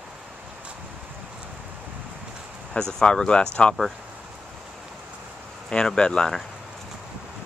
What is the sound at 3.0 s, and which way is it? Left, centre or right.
Speech, centre.